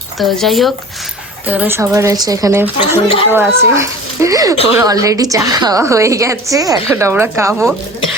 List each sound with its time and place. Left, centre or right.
0.2 s a woman's voice: centre